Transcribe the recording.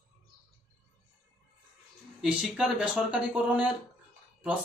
এই শিক্ষার বেসরকারীকরণের।